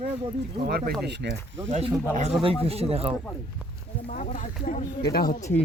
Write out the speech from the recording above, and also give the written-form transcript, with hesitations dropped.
খবর পাইছিস না। এখন এই পাশে দেখাও, এটা হচ্ছে।